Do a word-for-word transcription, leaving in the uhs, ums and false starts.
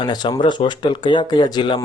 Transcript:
અને સમરસ હોસ્ટેલ કયા કયા જિલ્લામાં?